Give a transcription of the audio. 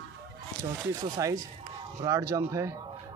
चौथी exercise broad jump है।